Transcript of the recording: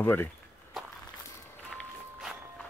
Nobody.